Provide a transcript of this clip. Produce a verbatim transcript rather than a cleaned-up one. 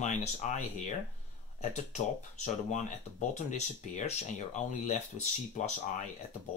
Minus I here at the top, so the one at the bottom disappears and you're only left with C plus I at the bottom.